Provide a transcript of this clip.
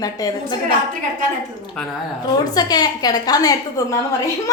നട്ടേത്. Fruits ഒക്കെ കിടക്കാൻ നേരത്ത് തിന്നാന്ന് പറയും.